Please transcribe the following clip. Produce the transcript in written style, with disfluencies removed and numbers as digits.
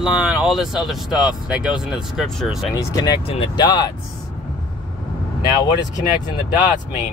Line, all this other stuff that goes into the scriptures, and he's connecting the dots. Now, what does connecting the dots mean?